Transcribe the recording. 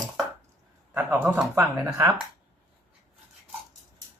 ตัดออกทั้งสองฝั่งเลยนะครับ